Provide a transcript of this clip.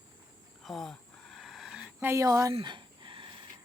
Oh. Ngayon,